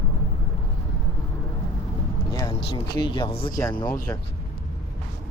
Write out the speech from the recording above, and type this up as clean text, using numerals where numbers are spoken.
Yani çünkü yazlık yani, ne olacak?